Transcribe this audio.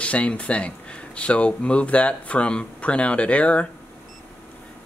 Same thing. So move that from printout at error.